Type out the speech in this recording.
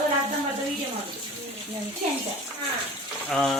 ಅರ್ಧಂಬರ್ಧ ವಿಡಿಯೋ ಮಾಡುದು ಎಂತ?